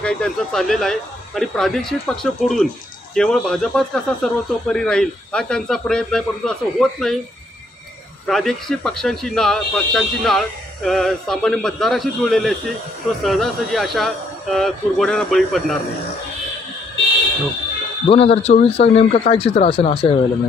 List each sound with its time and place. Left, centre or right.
0.0 s speech: centre
8.3 s speech: centre
18.0 s speech: left